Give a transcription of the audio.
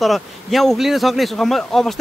तर यहाँ उक्लिन सक्ने अवस्था।